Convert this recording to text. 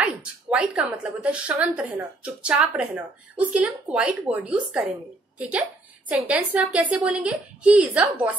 Quite का मतलब होता है शांत रहना, चुपचाप रहना, उसके लिए हम quite word use करेंगे। ठीक है, सेंटेंस में आप कैसे बोलेंगे? He is a.